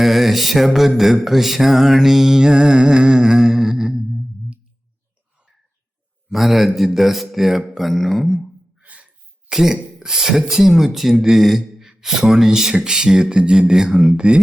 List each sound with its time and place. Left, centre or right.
0.0 s mantra: centre
6.3 s a man's voice: centre
8.8 s a sound: right
9.5 s speech: centre
10.0 s mantra: centre